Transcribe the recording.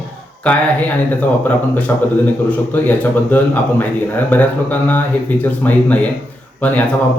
काय आहे आणि त्याचा वापर आपण कशा पद्धतीने करू शकतो याच्याबद्दल आपण माहिती घेणार आहे. बऱ्याच लोकांना हे फीचर्स माहीत नाही आहे, पण याचा वापर.